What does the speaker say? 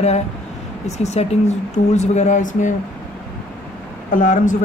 है, इसकी settings, tools वगैरह, इसमें अलार्म्स।